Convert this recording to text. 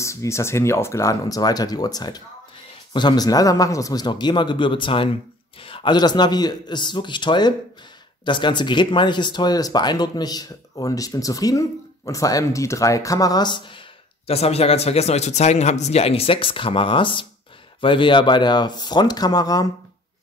Wie ist das Handy aufgeladen und so weiter, die Uhrzeit. Ich muss mal ein bisschen leiser machen, sonst muss ich noch GEMA-Gebühr bezahlen. Also das Navi ist wirklich toll. Das ganze Gerät, meine ich, ist toll. Es beeindruckt mich und ich bin zufrieden. Und vor allem die drei Kameras. Das habe ich ja ganz vergessen, euch zu zeigen, sind ja eigentlich sechs Kameras, weil wir ja bei der Frontkamera